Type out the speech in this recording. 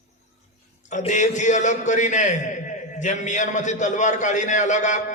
આ દેહથી અલગ કરીને, જેમ મિયરમાંથી તલવાર કાઢીને અલગ.